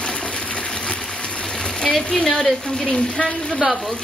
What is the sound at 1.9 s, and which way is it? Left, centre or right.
A woman's voice, centre.